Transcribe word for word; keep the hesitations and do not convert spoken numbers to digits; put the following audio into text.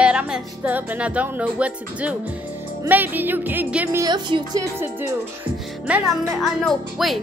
I messed up and I don't know what to do. Maybe you can give me a few tips to do. Man, I, I know. Wait.